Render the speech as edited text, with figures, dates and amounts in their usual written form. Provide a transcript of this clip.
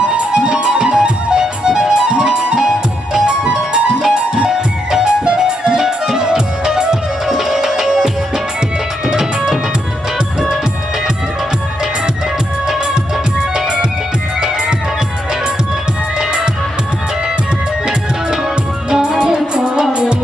নড়ে চড়ে।